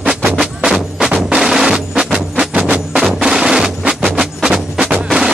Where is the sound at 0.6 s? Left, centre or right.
Centre.